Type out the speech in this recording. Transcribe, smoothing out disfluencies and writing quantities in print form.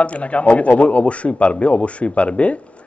অবশ্যই পারবে, অবশ্যই পারবে।